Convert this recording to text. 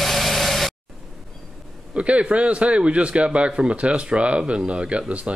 Okay, friends, hey, we just got back from a test drive and got this thing.